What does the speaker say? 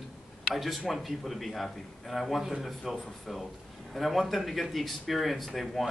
I just want people to be happy, and I want them to feel fulfilled, and I want them to get the experience they want.